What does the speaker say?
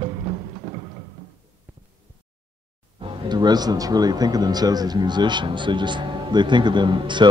The residents really think of themselves as musicians. They think of themselves.